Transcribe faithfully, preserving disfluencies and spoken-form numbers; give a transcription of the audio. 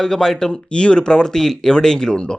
സ്വാഭാവികമായിട്ടും ഈ ഒരു പ്രവൃത്തിയിൽ എവിടെയെങ്കിലും ഉണ്ടോ?